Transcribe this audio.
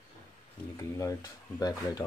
ये green light, back light.